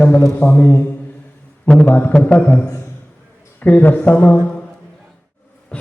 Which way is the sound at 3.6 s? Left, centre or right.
Left.